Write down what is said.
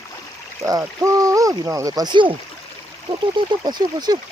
ปลาโธ่พี่น้องเอ้ย ปลาซิว โตโตโตโต ปลาซิว ปลาซิว